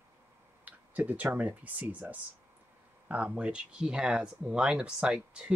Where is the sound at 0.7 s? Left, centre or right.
Centre.